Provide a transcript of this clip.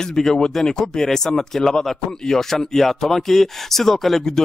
Xisbiga Wadani ku biiray sanadkii 2015-kii. Sidoo kale.